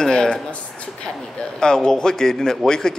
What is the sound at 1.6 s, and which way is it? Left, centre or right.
Speech, centre.